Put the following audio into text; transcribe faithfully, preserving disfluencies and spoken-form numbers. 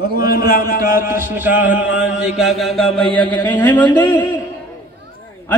भगवान राम का, कृष्ण का, हनुमान जी का, गंगा मैया का कहीं है मंदिर?